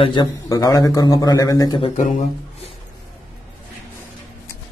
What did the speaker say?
जब कपड़ा पैक करूंगा पूरा लेवल देख के पैक करूंगा।